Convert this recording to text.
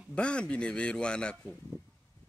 Bambi ne beerwanako.